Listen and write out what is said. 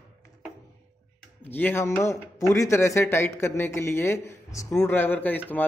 ये हम पूरी तरह से टाइट करने के लिए स्क्रू ड्राइवर का इस्तेमाल।